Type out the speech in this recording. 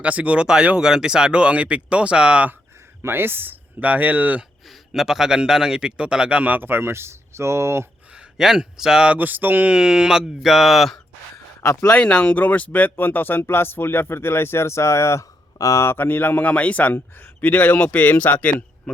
Kasiguro tayo, garantisado ang epekto sa mais dahil napakaganda ng epekto talaga, mga ka-farmers. So, yan, sa gustong mag apply ng Growers Bet 1000 Plus Foliar Fertilizer sa kanilang mga maisan, pwede kayong mag-PM sa akin.